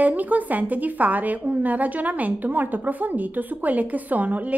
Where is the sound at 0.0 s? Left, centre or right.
Right.